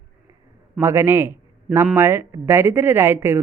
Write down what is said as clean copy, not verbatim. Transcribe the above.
മകനെ, നമ്മൾ ദരിദ്രരായി തീർന്നു.